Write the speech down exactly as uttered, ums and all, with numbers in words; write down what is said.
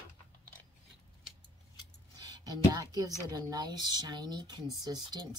And that gives it a nice, shiny consistency.